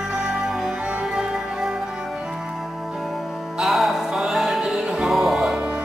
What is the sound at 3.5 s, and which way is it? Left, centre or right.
Music, centre.